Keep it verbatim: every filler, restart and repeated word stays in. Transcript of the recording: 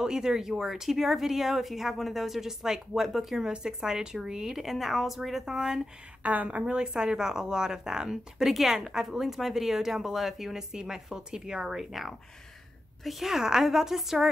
Either your T B R video, if you have one of those, or just like what book you're most excited to read in the OWLS Readathon. Um, I'm really excited about a lot of them. But again, I've linked my video down below if you want to see my full T B R right now. But yeah, I'm about to start.